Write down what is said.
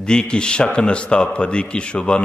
دې کې شک نسته، په دې کې شبه.